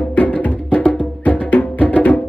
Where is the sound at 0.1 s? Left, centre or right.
Left.